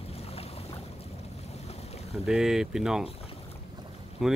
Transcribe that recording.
ເດ້ພີ່ນ້ອງ ມື້ນ